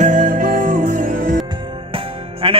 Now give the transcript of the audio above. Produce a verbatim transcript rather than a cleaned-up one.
And